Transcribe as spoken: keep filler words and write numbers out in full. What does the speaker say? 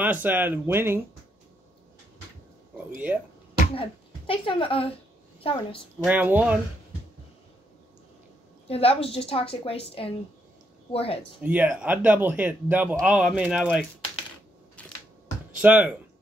My side of winning. Oh, yeah. Go ahead. Take down the uh, sourness. Round one. Yeah, that was just toxic waste and warheads. Yeah, I double hit, double. Oh, I mean, I like. So.